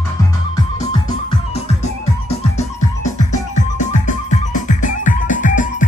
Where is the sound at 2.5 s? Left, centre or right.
Left.